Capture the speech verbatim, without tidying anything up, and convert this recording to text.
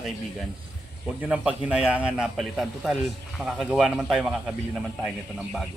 Kaibigan, huwag nyo nang paghinayangan na palitan. Total, makakagawa naman tayo, makakabili naman tayo nito ng bago.